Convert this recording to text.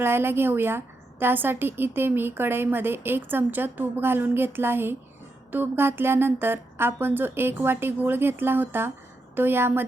तळायला घेऊया. त्यासाठी इथे मी कढईमध्ये 1 चमचा तूप घालून घेतला आहे. तूप घातल्यानंतर आपण जो 1 वाटी गूळ घेतला होता तो यामध्ये.